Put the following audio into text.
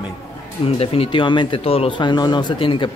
Definitivamente todos los fans no se tienen que